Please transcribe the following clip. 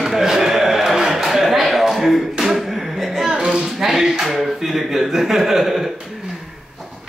Und krieg viele Geld.